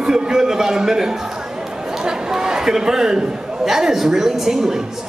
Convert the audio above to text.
Feel good in about a minute. It's gonna burn. That is really tingly.